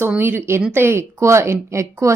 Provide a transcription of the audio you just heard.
So మీరు ఎంత ఎక్కువ ఎక్కువ.